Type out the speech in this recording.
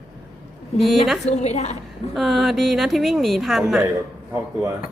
ดีนะ สู้ไม่ได้ เออดีนะที่วิ่งหนีทัน เขาใหญ่กว่าเท่าตัว